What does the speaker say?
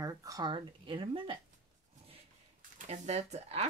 Her card in a minute. And that's